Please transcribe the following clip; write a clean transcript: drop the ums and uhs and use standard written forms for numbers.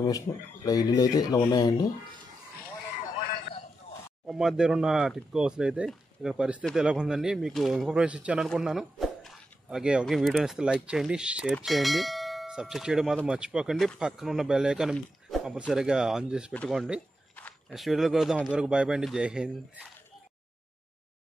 ఇలా ఇల్లులు అయితే ఇలా ఉన్నాయండి. కొమ్మ దగ్గర ఉన్న టిడ్కో హౌస్లో అయితే ఇక్కడ పరిస్థితి ఎలా ఉందండి, మీకు ఇన్ఫర్మేషన్ ఇచ్చాను అనుకుంటున్నాను. అలాగే ఒక వీడియో నచ్చితే లైక్ చేయండి, షేర్ చేయండి, సబ్స్క్రైబ్ చేయడం మాత్రం మర్చిపోకండి. పక్కన ఉన్న బెల్ ఐకాన్ కంపల్సరీగా ఆన్ చేసి పెట్టుకోండి. నెక్స్ట్ వీడియోలో కలుద్దాం. అంతవరకు బాయ్ బాయ్ అండి. జై హింద్.